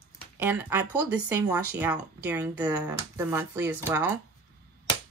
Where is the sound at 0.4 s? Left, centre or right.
Centre.